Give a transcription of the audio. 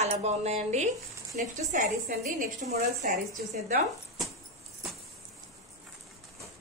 చాలా బాగున్నాయండి. నెక్స్ట్ శారీస్ అండి. నెక్స్ట్ మోడల్ శారీస్ చూసేద్దాం.